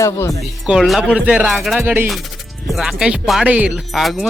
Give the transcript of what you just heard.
आपण कोल्हापूरचे रागडा गडी राकेश पाटील आगमन.